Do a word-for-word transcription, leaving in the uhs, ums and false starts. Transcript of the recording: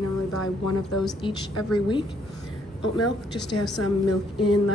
Normally buy one of those each every week. Oat milk, just to have some milk in the